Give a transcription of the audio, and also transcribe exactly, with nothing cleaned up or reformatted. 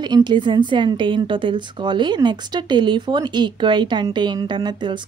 ఇంటెలిజెన్సీ అంటే ఏంటో తెలుసుకోవాలి. Next telephone equate అంటే ఏంటన్నది తెలుసుకోవాలి.